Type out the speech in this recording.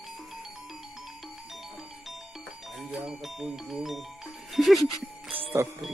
Panjang ke punjung. Astagfirullah.